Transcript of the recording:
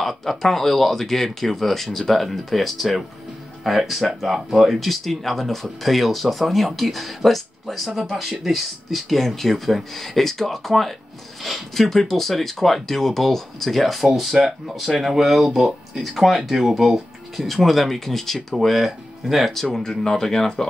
Apparently a lot of the GameCube versions are better than the PS2. I accept that, but it just didn't have enough appeal. So I thought, you know, let's have a bash at this GameCube thing. It's got a quite... A few people said it's quite doable to get a full set. I'm not saying I will, but it's quite doable. It's one of them you can just chip away. And they're 200 and odd again. I've got